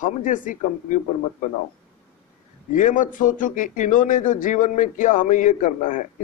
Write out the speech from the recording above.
हम जैसी कंपनियों पर मत बनाओ। ये मत सोचो कि इन्होंने जो जीवन में किया हमें ये करना है।